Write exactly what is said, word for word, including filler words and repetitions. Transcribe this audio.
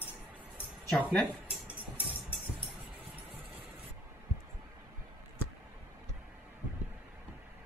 Chocolate.